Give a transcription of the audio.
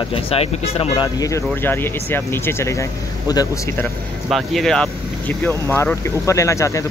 जाएँ। साइड पे किस तरह मुराद, ये जो रोड जा रही है इससे आप नीचे चले जाएँ उधर उसकी तरफ। बाकी अगर आप जीपीओ माल रोड के ऊपर लेना चाहते हैं तो।